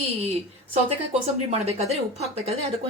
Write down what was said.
ಈ ಸೌತೆಕಾಯಿ ಕೋಸಂಬರಿ ಮಾಡಬೇಕಾದ್ರೆ ಉಪ್ಪು ಹಾಕಬೇಕಾದ್ರೆ ಅದಕ್ಕೊಂದು.